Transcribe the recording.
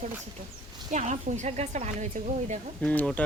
ছোট ছোট। এই আমার পুঁই শাক গাছটা ভালো হয়েছে গো, ওই দেখো। ওটা।